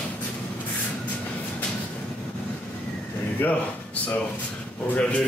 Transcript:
There you go. So what we're gonna do